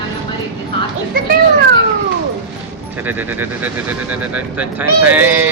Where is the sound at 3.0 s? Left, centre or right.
Centre.